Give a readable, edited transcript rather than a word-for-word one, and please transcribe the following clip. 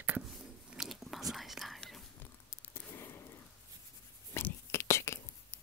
Minik masajlar. Minik küçük.